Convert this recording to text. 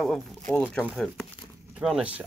Out of all of John Pope, to be honest,